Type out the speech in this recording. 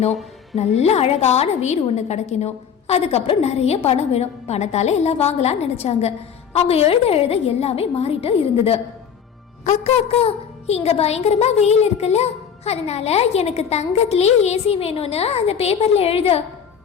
நல்ல அழகான வீடு ஒன்று கிடைக்கணும், அதுக்கப்புறம் நிறைய பணம் வேணும், பணத்தால எல்லாம் வாங்கலாம்னு நினைச்சாங்க. அவங்க எழுத எழுத எல்லாமே மாறிட்டு இருந்தது. அக்கா அக்கா, இங்க பயங்கரமா வெயில் இருக்குல்ல, அதனால எனக்கு தங்கத்திலே ஏசி வேணும்னு அந்த பேப்பர்ல எழுது.